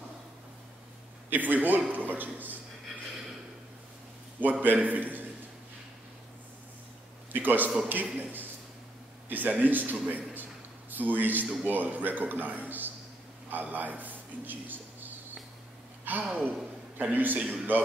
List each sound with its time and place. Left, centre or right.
1.3 s speech: right
4.4 s speech: right
7.3 s a man's voice: right